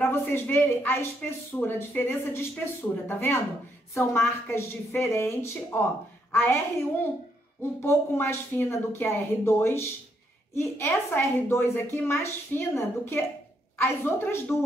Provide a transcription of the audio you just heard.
Para vocês verem a espessura, a diferença de espessura, tá vendo? São marcas diferentes, ó. A R1 um pouco mais fina do que a R2 e essa R2 aqui mais fina do que as outras duas.